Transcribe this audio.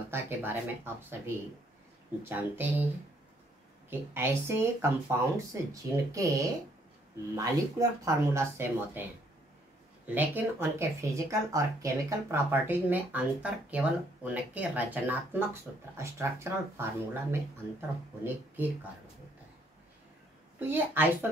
के बारे में आप सभी जानते ही हैं कि ऐसे कंपाउंड्स जिनके molecular formula same होते हैं, लेकिन उनके फिजिकल और केमिकल प्रॉपर्टीज में अंतर केवल उनके रचनात्मक सूत्र स्ट्रक्चरल फार्मूला में अंतर होने के कारण होता है। तो ये आइसो।